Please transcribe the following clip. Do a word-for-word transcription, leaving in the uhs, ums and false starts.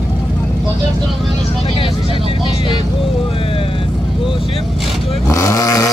Το δεύτερο μέρος της οικογένειας Ξενοκώστα.